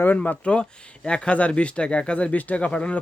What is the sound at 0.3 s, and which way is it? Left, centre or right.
Speech, centre.